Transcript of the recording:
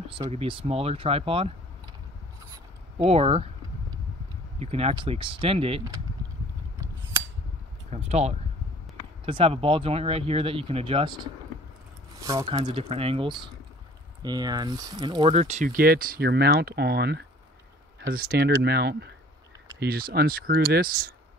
So it could be a smaller tripod, or you can actually extend it, it becomes taller. It does have a ball joint right here that you can adjust for all kinds of different angles. And in order to get your mount on, it has a standard mount. You just unscrew this.